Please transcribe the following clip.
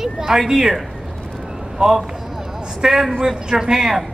Idea of Stand with Japan.